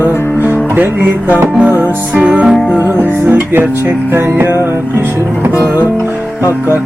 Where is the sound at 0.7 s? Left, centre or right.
Right.